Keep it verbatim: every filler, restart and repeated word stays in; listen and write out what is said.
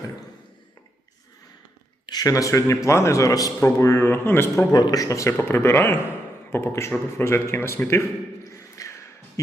Ще на сьогодні плани. Зараз спробую, ну не спробую, а точно все поприбираю, бо поки що робив розетки і насмітив.